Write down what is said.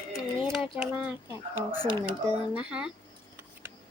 วันนี้เราจะมาแกะกล่องสุ่มเหมือนเดิมนะคะ